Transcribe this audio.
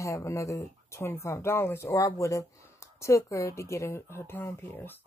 Have another $25, or I would have took her to get her tongue pierced.